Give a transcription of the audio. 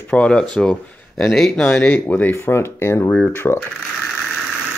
Product. So an 898 with a front and rear truck.